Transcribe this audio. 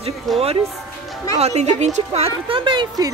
De cores. Ó, tem de 24 também, filho.